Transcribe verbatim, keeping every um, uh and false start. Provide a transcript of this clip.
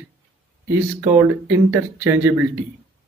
is called interchangeability.